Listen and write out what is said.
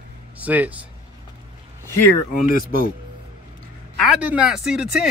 Sits here on this boat. I did not see the tent.